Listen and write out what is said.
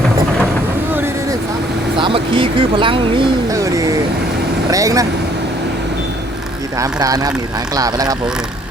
เออนี่นี่นี่สามัคคีคือพลังนี่เออนี่ แรงนะ นี่ฐานพรานนะครับนี่ฐานกล้าไปแล้วครับผมนี่